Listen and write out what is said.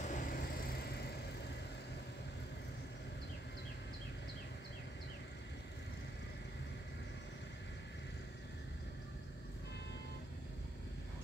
(no speech)